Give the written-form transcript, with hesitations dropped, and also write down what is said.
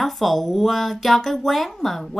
Nó phụ cho cái quán mà.